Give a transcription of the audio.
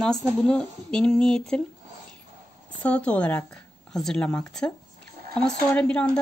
Aslında bunu benim niyetim salata olarak hazırlamaktı. Ama sonra bir anda